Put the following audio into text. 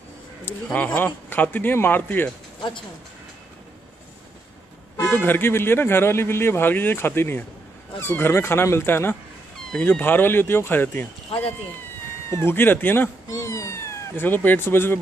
बिल्ली तो नहीं हाँ हाँ, खाती? खाती नहीं है, मारती है। अच्छा। ये तो घर की बिल्ली है ना, घर वाली बिल्ली है, बाहर की ये खाती नहीं है। इसको घर में खाना मिलता है ना, लेकिन जो बाहर वाली होती है वो खा जाती है। खा जाती है, वो भूखी रहती है ना। इसका तो पेट सुबह सुबह।